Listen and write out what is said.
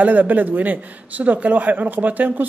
Magaalada Beledweyne. Sidoo kale waxay cunuqabateen ku.